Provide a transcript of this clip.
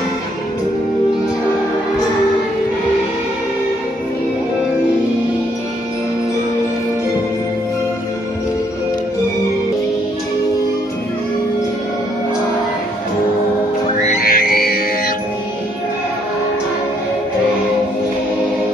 (no speech)